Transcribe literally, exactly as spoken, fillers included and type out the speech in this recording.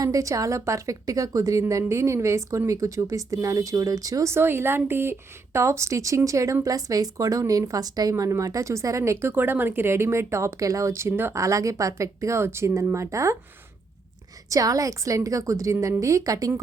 అంటే చాలా పర్ఫెక్ట్గా కుదిరిందండి. నేను వేసుకొని మీకు చూపిస్తున్నాను, చూడొచ్చు. సో ఇలాంటి టాప్ స్టిచ్చింగ్ చేయడం ప్లస్ వేసుకోవడం నేను ఫస్ట్ టైం అనమాట. చూసారా, నెక్ కూడా మనకి రెడీమేడ్ టాప్కి ఎలా వచ్చిందో అలాగే పర్ఫెక్ట్గా వచ్చిందనమాట. చాలా ఎక్సలెంట్గా కుదిరిందండి కటింగ్.